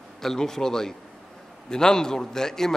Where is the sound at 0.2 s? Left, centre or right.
Centre.